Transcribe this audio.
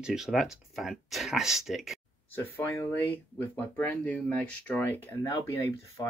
So that's fantastic. So finally, with my brand new Magstrike and now being able to fire